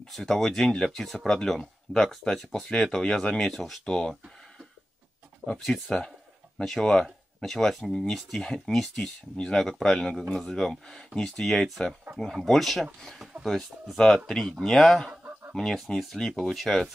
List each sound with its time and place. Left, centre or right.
0.1 s speech: centre
3.8 s speech: centre
5.9 s speech: centre
13.9 s speech: centre